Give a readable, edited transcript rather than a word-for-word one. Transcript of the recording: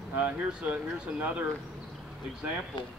Here's another example.